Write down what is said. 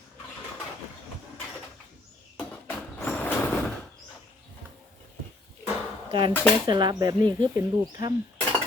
การเสียสละแบบนี้คือเป็นรูปธรรม